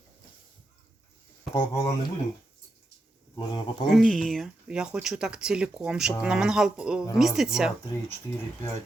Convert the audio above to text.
Пополам не будем? Можно пополам? Ні, я хочу так ціліком, щоб на мангал вміститься. Раз, два, три, четыре, пять.